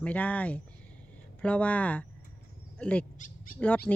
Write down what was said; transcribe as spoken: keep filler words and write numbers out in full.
ไม่ได้ เพราะว่า เหล็ก ล็อต